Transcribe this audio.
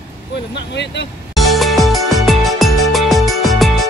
Woi, lemak ngoyet tu.